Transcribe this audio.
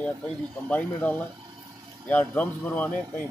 या कहीं भी कंबाइन में डालना है या ड्रम्स बनवाने, कहीं।